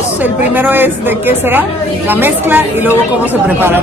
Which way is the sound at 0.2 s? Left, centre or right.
Centre.